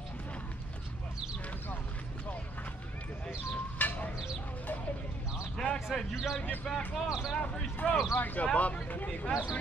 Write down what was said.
Jackson, you got to get back off after he throws. Go, Bob.